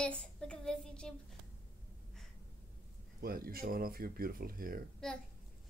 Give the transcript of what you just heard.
This. Look at this, YouTube. What, you showing off your beautiful hair? Look.